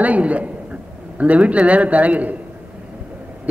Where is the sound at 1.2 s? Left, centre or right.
Right.